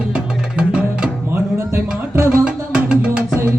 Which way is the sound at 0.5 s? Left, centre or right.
Centre.